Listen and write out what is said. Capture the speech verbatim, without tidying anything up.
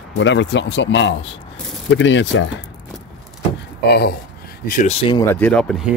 Whatever, something, something miles. Look at the inside. Oh, you should have seen what I did up in here.